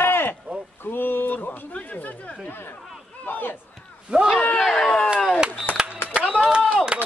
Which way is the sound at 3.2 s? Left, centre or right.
Left.